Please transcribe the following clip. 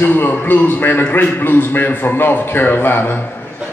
To a blues man, a great blues man from North Carolina.